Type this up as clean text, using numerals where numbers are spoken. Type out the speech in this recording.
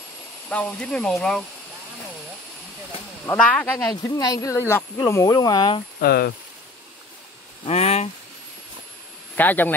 Đâu dính cái mồm đâu. Nó đá cái ngay chính ngay cái lọc cái lỗ mũi luôn à. Ừ. À. Cá trong này.